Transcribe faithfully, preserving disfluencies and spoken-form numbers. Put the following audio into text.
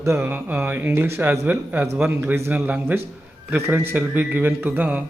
The English as well as one regional language. Preference shall be given to the.